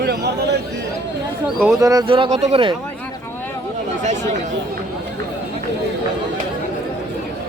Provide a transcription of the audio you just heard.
কবুতরের জোড়া কত করে?